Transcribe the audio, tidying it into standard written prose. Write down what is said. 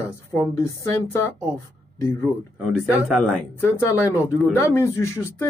From the center of the road. From the center line. Center line of the road. That means you should stay.